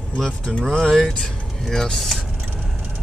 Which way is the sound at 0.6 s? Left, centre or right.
Centre.